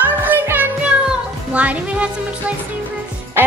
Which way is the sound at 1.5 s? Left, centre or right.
Right.